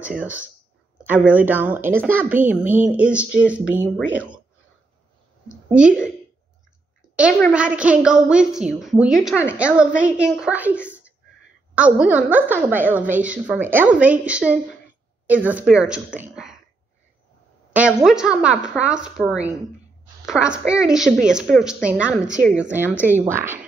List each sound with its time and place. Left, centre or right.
0.0 s a woman's voice: centre
5.7 s a woman's voice: centre
7.3 s a woman's voice: centre
17.7 s a woman's voice: centre
22.2 s a woman's voice: right
22.6 s speech: centre